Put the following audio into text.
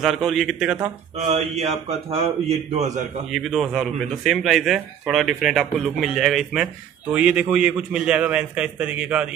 1000 का। और ये कितने का था? ये आपका था, ये 2000 का। ये भी 2000 रुपये। तो सेम प्राइस है, थोड़ा डिफरेंट आपको लुक मिल जाएगा इसमें। तो ये देखो, ये कुछ मिल जाएगा वैंस का इस तरीके का।